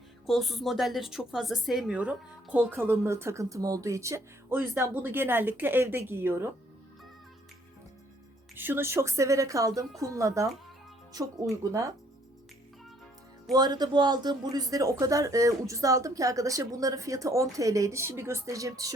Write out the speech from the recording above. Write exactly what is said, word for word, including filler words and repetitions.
Kolsuz modelleri çok fazla sevmiyorum. Kol kalınlığı takıntım olduğu için. O yüzden bunu genellikle evde giyiyorum. Şunu çok severek aldım Kumla'dan. Çok uyguna. Bu arada bu aldığım bluzları o kadar e, ucuz aldım ki arkadaşlar, bunların fiyatı on T L'ydi. Şimdi göstereceğim tişört.